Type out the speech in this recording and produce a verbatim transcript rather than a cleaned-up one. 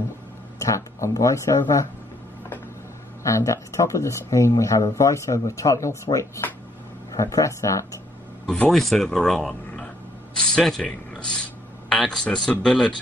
Tap on VoiceOver, and at the top of the screen we have a VoiceOver toggle switch. If I press that, VoiceOver on. Settings. Accessibility.